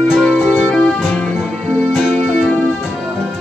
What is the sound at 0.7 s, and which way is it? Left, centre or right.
Music, centre.